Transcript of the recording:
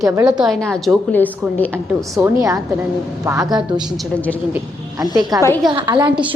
ఎవరితో అయినా జోకులు వేసుకోండి అంటూ సోనియా తనని బాగా దూషించడం జరిగింది. అంతేకాదు, పైగా అలాంటి.